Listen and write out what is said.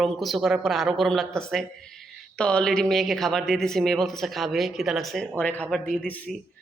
গরম কুচু করার পর আরও গরম লাগতেছে। তো অলরেডি মেয়েকে খাবার দিয়ে দিছি, মেয়ে বলতেছে খাবে, খিদা লাগছে, ওরে খাবার দিয়ে দিচ্ছি।